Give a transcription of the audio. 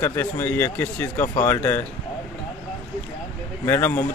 करते हैं इसमें ये किस चीज़ का फॉल्ट है। मेरा नाम मोहम्मद।